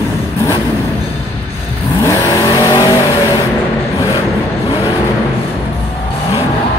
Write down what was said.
(no speech)